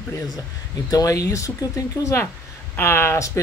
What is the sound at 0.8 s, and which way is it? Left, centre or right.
Speech, left.